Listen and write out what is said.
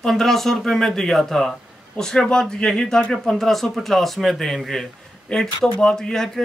1500 रुपये में दिया था। उसके बाद यही था कि 1550 में देंगे। एक तो बात यह है कि।